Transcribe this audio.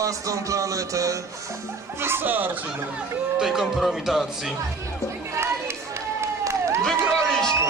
Własną planetę. Wystarczy no, tej kompromitacji. Wygraliśmy!